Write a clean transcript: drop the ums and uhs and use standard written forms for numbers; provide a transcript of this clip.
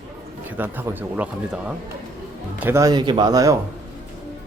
계단 타고 이제 올라갑니다. 계단이 이렇게 많아요.